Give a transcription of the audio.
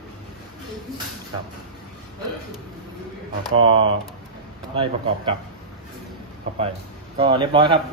ครับ แล้วก็ ไล่ประกอบกลับ เข้าไปก็เรียบร้อยครับ